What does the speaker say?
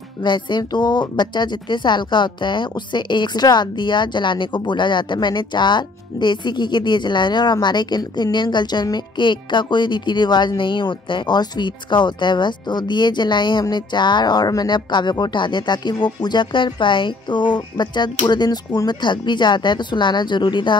वैसे तो बच्चा जितने साल का होता है उससे एक्स्ट्रा दिया जलाने को बोला जाता है। मैंने 4 देसी घी के दिए जलाए और हमारे इंडियन कल्चर में केक का कोई रीति रिवाज नहीं होता है और स्वीट्स का होता है बस। तो दिए जलाए हमने 4 और मैंने अब काव्या को उठा दिया ताकि वो पूजा कर पाए। तो बच्चा पूरे दिन स्कूल में थक भी जाता है तो सुलाना जरूरी था।